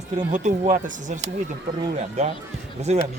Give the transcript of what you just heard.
Готуватися, зараз вийдемо, порвемо, да? Розірвемо.